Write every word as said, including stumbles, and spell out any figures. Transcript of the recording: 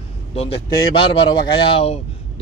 Donde esté Bárbaro Bacallao.